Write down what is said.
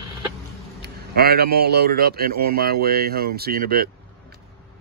All right, I'm all loaded up and on my way home. See you in a bit.